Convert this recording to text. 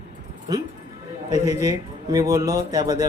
हं? तर हे जे मी बोललो त्याबद्दल.